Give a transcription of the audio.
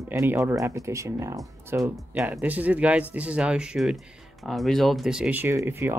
any other application now. So yeah, this is it guys. This is how you should resolve this issue if you